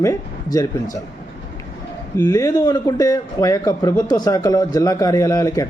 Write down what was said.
జరిపించాలి. లేదు అనుకుంటే ఆ యొక్క ప్రభుత్వ శాఖలో జిల్లా కార్యాలయాలకి.